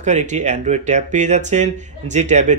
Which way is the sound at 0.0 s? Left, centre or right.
Right.